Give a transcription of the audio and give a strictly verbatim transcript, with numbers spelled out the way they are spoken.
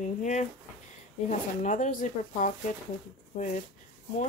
In here, it has another zipper pocket where you put more.